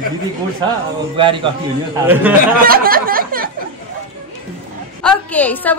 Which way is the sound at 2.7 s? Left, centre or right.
Right.